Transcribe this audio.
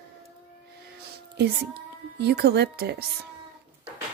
is eucalyptus.